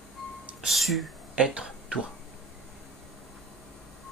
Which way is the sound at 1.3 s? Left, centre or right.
Centre.